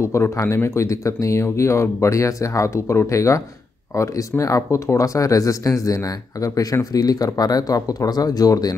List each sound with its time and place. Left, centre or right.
0.0 s speech: left